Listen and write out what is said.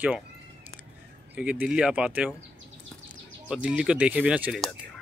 क्यों? क्योंकि दिल्ली आप आते हो और दिल्ली को देखे बिना चले जाते हो।